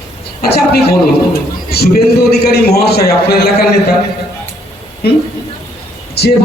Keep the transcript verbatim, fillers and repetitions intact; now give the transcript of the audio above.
আচ্ছা, আপনি বলুন, শুভেন্দু অধিকারী মহাশয় আপনার এলাকার নেতা, হুম? যে।